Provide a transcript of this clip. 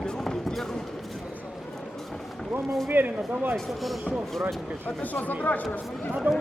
Рома, уверенно, давай, все хорошо. А ты что, задрачиваешь? Надо.